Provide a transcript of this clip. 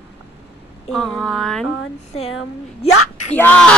On. On them. Yuck! Yeah!